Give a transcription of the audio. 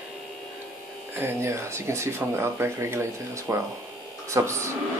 And yeah, as you can see from the Outback regulator as well, subs.